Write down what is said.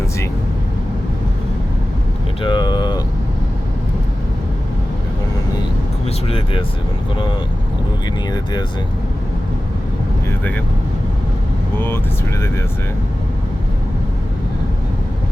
জি, এটা এখন মানে খুব স্পিডে যেতে আছে, মানে কোনো রোগী নিয়ে যেতে আছে। এই যে দেখেন, বহুত স্পিডে যেতে আছে।